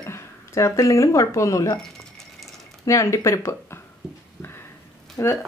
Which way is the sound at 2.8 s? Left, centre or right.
Left.